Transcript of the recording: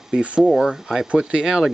before I put the